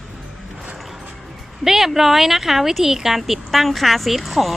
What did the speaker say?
เรียบร้อยนะคะ วิธีการติดตั้งคาร์ซีทของ